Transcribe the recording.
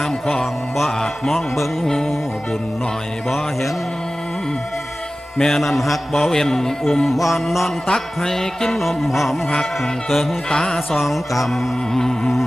ำของบ่อาจมองเบิ่งหูบุญหน่อยบ่เห็น แม่นั้นหักบ่เว้นอุ้มอ่อนนอนตักให้กินนมหอมหักเกิงตาสองกำ